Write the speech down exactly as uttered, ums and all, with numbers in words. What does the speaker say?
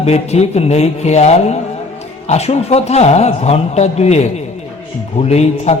বেঠিক নেই খেয়াল। আসল কথা ঘন্টা দুয়েক ভুলেই থাক।